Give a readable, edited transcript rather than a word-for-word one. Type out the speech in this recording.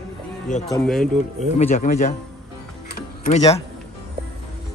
Ya, kemeja dulu. Kemeja, kemeja. Kemeja.